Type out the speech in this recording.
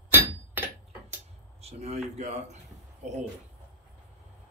So now you've got a hole.